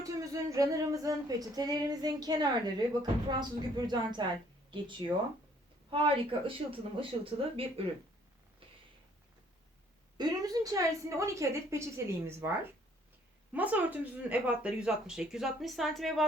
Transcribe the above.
Örtümüzün, runner'ımızın, peçetelerimizin kenarları bakın Fransız güpür dantel geçiyor. Harika ışıltılı ışıltılı bir ürün. Ürünümüzün içerisinde 12 adet peçeteliğimiz var. Masa örtümüzün ebatları 160'a 260 cm.